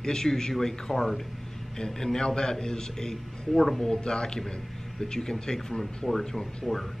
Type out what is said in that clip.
Issues you a card, and now that is a portable document that you can take from employer to employer.